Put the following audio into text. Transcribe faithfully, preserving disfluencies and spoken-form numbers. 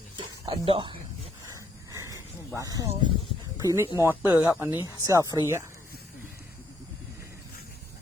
Tak ada. พินิกมอเตอร์ครับ อันนี้เสื้อฟรีอะ.